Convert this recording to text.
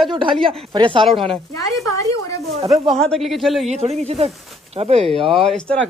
जो उठा लिया, पर ये सारा उठाना है यार, ये भारी हो रहा है बहुत। अबे वहां तक लेके चलो, ये थोड़ी नीचे तक। अबे यार इस तरह।